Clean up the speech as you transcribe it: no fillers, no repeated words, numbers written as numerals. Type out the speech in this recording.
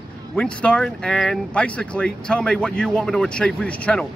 Wynstone, and basically tell me what you want me to achieve with this channel.